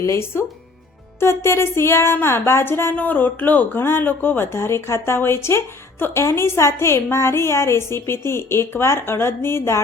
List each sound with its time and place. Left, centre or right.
0.0 s speech: left